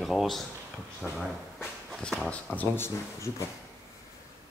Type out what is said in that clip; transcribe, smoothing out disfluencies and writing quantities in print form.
Raus, pack es da rein. Das war's. Ansonsten super.